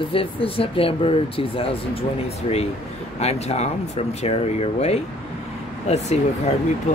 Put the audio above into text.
The 5th of September, 2023. I'm Tom from Tarot Your Way. Let's see what card we pull.